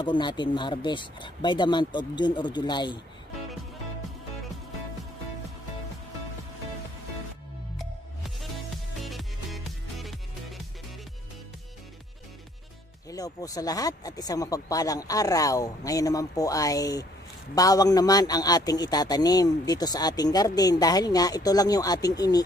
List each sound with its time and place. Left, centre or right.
0.0 s speech: centre
7.8 s music: centre
13.1 s a man's voice: centre